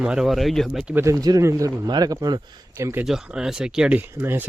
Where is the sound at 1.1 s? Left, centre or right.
Right.